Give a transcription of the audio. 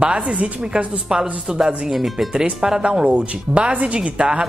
Bases rítmicas dos palos estudados em MP3 para download. Base de guitarra.